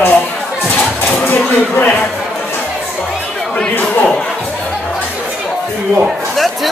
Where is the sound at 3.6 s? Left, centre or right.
Left.